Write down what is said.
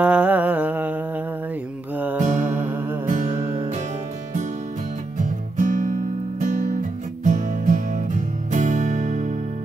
And by.